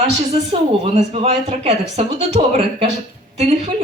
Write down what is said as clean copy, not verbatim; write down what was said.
Наші ЗСУ, вони збивають ракети, все буде добре. Каже, ти не хвилюйся.